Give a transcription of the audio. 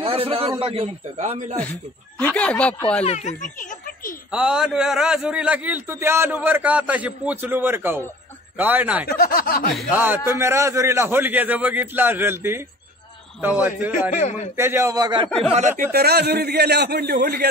दुसरं करून टाकेल. आम्ही लाजतो. ठीक आहे, बाप्पा आले ते. आलो या राजुरीला गेल तू ते आलू बर का, आताशी पोचलो बर का हो. काय नाही. हा, तुम्ही राजुरीला होलग्याचं बघितलं असेल ती तवाच, आणि मग त्याच्यावर बघा ती मला तिथं राजुरीत गेल्या म्हणली होलग्या.